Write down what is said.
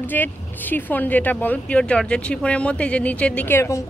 Georgette chiffon যেটা বল, pure georgette শিফনের মধ্যে যে নিচের দিকে এরকম।